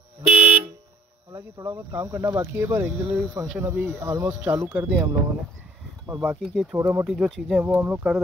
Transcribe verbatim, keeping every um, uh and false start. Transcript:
हालांकि थोड़ा बहुत काम करना बाकी है, पर एक्सिलरी फंक्शन अभी ऑलमोस्ट चालू कर दिए हम लोगों ने, और बाकी की छोटे मोटी जो चीज़ें हैं वो हम लोग कर।